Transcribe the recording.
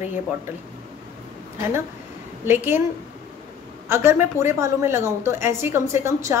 रही है बॉटल, है ना। लेकिन अगर मैं पूरे बालों में लगाऊं तो ऐसी कम से कम 4।